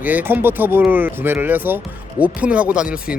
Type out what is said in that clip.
컨버터블을 구매를 해서 오픈을 하고 다닐 수 있는.